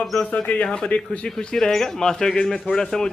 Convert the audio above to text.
अब दोस्तों के यहाँ पर एक खुशी खुशी रहेगा। मास्टर केज में थोड़ा सा मुझे।